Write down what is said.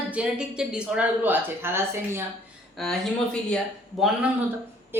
genetic যে ডিসঅর্ডারগুলো আছে, thalassaemia, haemophilia, বর্ণান্ধতা,